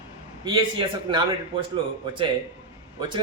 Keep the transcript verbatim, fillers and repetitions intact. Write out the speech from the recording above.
పిఎస్సిఎస్ఎఫ్ nominated పోస్టులు వచ్చాయి. వచ్చిన.